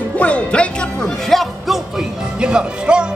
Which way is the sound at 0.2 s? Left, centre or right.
Centre.